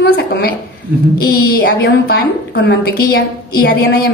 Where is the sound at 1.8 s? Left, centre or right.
Left.